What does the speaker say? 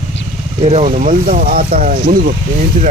Area ఉండే మళ్ళీ ఆత ముందుకు. ఇంటి.